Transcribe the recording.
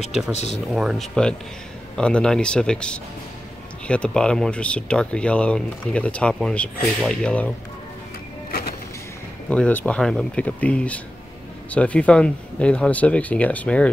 There's differences in orange, but on the 90 Civics, you got the bottom one which is a darker yellow, and you got the top one which is a pretty light yellow. I'll leave those behind, but I'm going to pick up these. So if you found any of the Honda Civics and you got some errors,